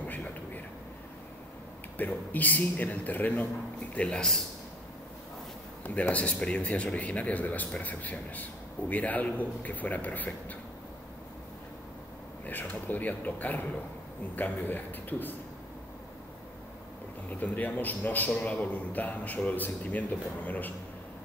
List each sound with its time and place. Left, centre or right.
0.0 s a sound: left
2.0 s a man's voice: left
3.9 s speech: centre
5.9 s a man's voice: left
12.4 s a man's voice: left
17.3 s a man's voice: left